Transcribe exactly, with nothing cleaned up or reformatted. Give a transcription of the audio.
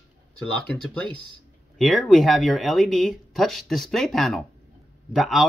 to lock into place. Here we have your L E D touch display panel. The